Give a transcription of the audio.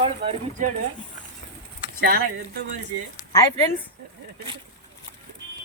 మరుగుచ్చాడు చాలా ఎంతో మనిషి. Hi friends.